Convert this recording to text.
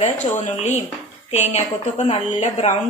ചുവന്നുള്ളിയും തേങ്ങാക്കൊത്തൊക്കെ നല്ല ബ്രൗൺ.